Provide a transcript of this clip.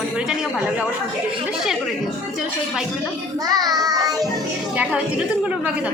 করে জানিও, ভালো লাগলে অবশ্যই ভিডিওগুলো শেয়ার করে দিও। তো চলো সবাই বাই করে দাও। দেখা হচ্ছে নতুন কোনো ব্লগে।